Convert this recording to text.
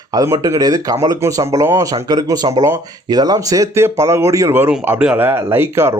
அது மட்டும் கிடையாது, கமலுக்கும் சம்பளம், சங்கருக்கும் சம்பளம், இதெல்லாம் சேர்த்தே பல கோடிகள் வரும். அப்படினால லைக்கா.